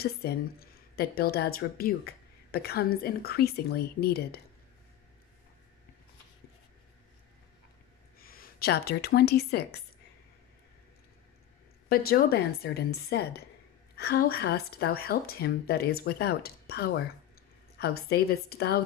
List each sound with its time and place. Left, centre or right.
0.0 s a woman's voice: left
8.2 s speech: left
11.9 s a woman's voice: left